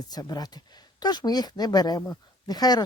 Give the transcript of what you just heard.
Брати. Тож ми їх не беремо. Нехай.